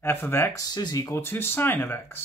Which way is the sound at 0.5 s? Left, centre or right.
Left.